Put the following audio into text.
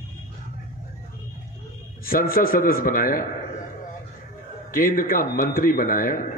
संसद सदस्य बनाया, केंद्र का मंत्री बनाया।